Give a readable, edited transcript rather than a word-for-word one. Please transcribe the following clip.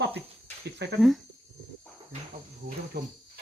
ปิดไฟแป๊บนึง เอาโอ้โหท่านผู้ชม